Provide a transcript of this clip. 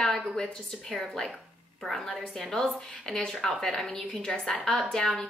Bag with just a pair of like brown leather sandals, and there's your outfit. I mean, you can dress that up, down, you